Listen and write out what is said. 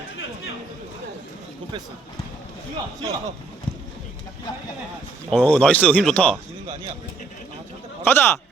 어, 나이스. 힘 좋다. 가자.